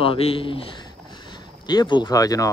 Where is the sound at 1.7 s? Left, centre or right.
Centre.